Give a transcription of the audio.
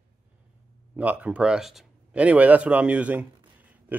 Not compressed. Anyway, that's what I'm using.